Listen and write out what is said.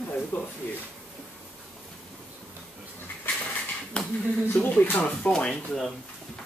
Okay, we've got a few. So what we kind of find,